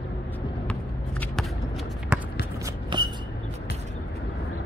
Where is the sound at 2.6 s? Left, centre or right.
Centre.